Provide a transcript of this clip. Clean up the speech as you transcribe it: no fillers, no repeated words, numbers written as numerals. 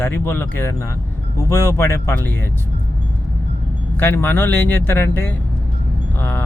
గరీబోళ్ళకి ఏదన్నా ఉపయోగపడే పనులు చేయొచ్చు. కానీ మనోళ్ళు ఏం చేస్తారంటే.